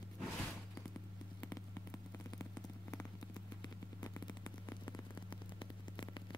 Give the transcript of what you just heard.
(no speech)